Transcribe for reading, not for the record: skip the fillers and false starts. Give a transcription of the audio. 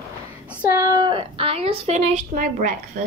So I just finished my breakfast.